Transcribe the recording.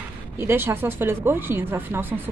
E deixar suas folhas gordinhas, afinal são